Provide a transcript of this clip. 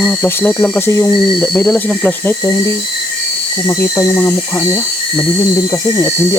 Flashlight lang kasi yung, may dala silang flashlight kaya hindi ko makita yung mga mukha nila. Madilim din kasi at hindi.